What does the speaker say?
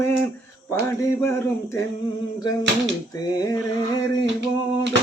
பாடி வரும் தென்றல் தேரேறி ஓடு.